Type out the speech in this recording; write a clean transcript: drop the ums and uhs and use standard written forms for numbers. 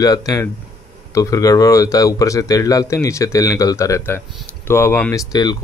जाते हैं तो फिर गड़बड़ हो जाता है, ऊपर से तेल डालते हैं, नीचे तेल निकलता रहता है। तो अब हम इस तेल को।